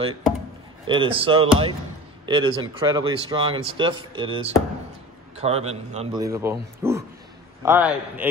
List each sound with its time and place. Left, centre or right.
0.8 s a man's voice: centre